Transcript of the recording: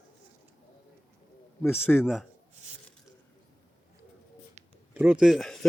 Месина. Проти.